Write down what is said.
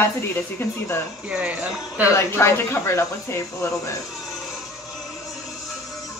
That's Adidas. You can see the... Yeah. They like tried to cover it up with tape a little bit.